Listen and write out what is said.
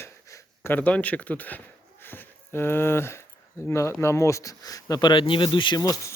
Карданчик тут на мост, на передній ведучий мост.